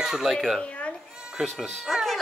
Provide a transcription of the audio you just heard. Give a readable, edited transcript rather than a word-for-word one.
Would like a Christmas. Okay.